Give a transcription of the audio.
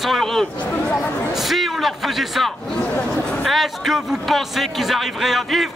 Euros. Si on leur faisait ça, est-ce que vous pensez qu'ils arriveraient à vivre?